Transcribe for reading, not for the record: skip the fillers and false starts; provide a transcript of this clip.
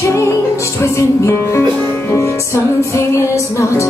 Changed within me. Something is not.